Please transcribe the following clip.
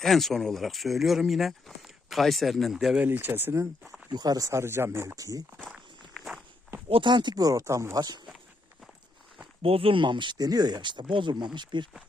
En son olarak söylüyorum yine Kayseri'nin Develi ilçesinin Yukarı Sarıca mevkii. Otantik bir ortam var. Bozulmamış deniyor ya işte, bozulmamış bir